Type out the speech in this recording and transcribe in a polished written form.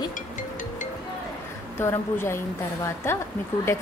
తోరం పూజ అయిన తర్వాత మీకు.